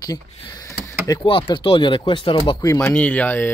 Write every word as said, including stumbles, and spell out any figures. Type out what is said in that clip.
E qua per togliere questa roba qui, maniglia e